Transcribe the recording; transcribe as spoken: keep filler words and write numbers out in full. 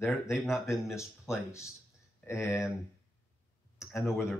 They're, they've not been misplaced. And I know where they're